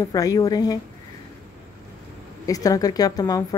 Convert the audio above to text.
Fry हो रहे हैं। इस तरह करके आप तमाम।